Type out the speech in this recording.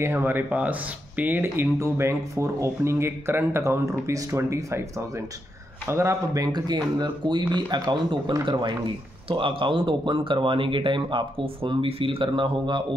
ये हमारे पास paid into bank for opening a current account ₹25,000। अगर आप बैंक के अंदर कोई भी अकाउंट ओपन करवाएंगे तो अकाउंट ओपन करवाने के टाइम आपको फॉर्म भी फिल करना होगा।